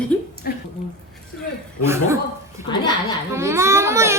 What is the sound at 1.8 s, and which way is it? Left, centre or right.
Speech, centre.